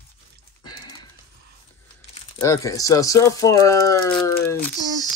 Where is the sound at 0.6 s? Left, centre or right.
Centre.